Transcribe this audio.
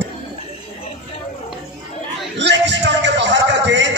Leg stump के बाहर का गेंद।